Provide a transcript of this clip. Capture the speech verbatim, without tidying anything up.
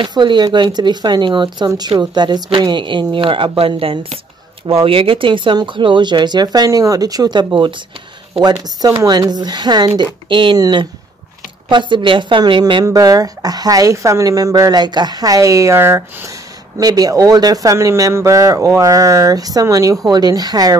Hopefully you're going to be finding out some truth that is bringing in your abundance. Wow, you're getting some closures. You're finding out the truth about what someone's hand in, possibly a family member, a high family member, like a higher, maybe an older family member, or someone you hold in high